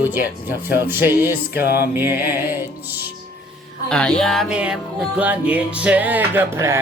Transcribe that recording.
Ludzie chcą wszystko mieć, a ja wiem dokładnie, czego pragnę.